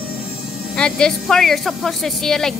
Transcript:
At this part, you're supposed to see it like